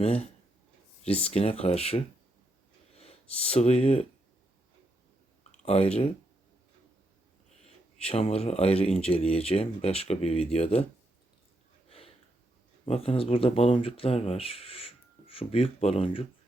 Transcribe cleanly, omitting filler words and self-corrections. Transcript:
Riskine karşı sıvıyı ayrı, çamuru ayrı inceleyeceğim başka bir videoda. Bakınız, burada baloncuklar var. Şu büyük baloncuk.